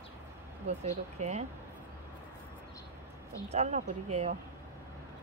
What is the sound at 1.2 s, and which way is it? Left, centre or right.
Speech, right.